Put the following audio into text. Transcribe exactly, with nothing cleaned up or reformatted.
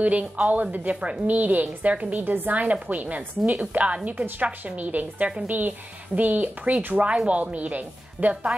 All of the different meetings. There can be design appointments, new, uh, new construction meetings. There can be the pre-drywall meeting, the final